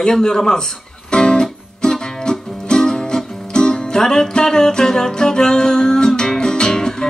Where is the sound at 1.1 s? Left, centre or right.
Centre.